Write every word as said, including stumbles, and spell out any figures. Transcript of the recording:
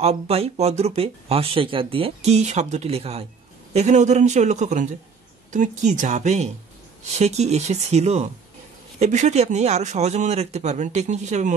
অব্যয় পদরূপে হর্ষইকার দিয়ে কি শব্দটি লেখা হয়। এখানে উদাহরণ হিসেবে লক্ষ্য করুন যে তুমি কি যাবে, সে কি এসেছিল। এই বিষয়টি আপনি আরো সহজে মনে রাখতে পারবেন টেকনিক হিসেবে।